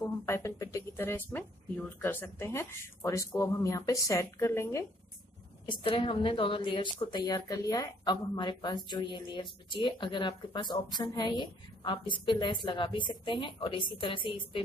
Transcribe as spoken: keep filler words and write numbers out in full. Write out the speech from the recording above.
को हम पाइपिंग पट्टे की तरह इसमें यूज कर सकते हैं। और इसको अब हम यहाँ पे सेट कर लेंगे। इस तरह हमने दोनों लेयर्स को तैयार कर लिया है। अब हमारे पास जो ये लेयर्स बची है, अगर आपके पास ऑप्शन है ये आप इस पे लेस लगा भी सकते हैं और इसी तरह से इस पे।